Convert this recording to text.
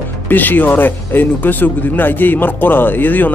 Bishii hore aynu kasoo gudubna ayay mar qura iyadoo.